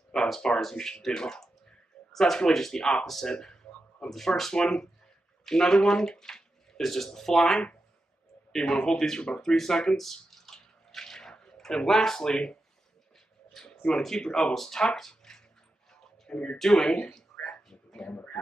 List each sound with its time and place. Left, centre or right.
0.1 s speech: centre
4.6 s speech: centre
9.4 s drip: centre
13.8 s speech: centre
15.0 s a sound: centre
15.9 s a sound: left
16.5 s speech: centre
18.0 s speech: left